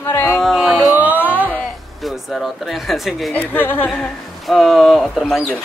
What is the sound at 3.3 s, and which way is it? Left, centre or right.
Speech, left.